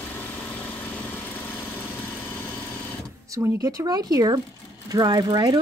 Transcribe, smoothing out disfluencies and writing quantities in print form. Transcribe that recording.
So when you get to right here, drive right